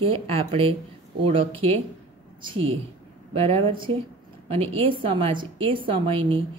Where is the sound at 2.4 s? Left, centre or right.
Centre.